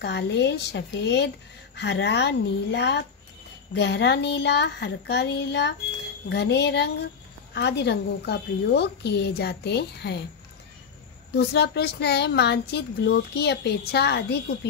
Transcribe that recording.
काले, सफ़ेद, हरा, नीला, गहरा नीला, हल्का नीला, घने रंग आदि रंगों का प्रयोग किए जाते हैं। दूसरा प्रश्न है, मानचित्र ग्लोब की अपेक्षा अधिक।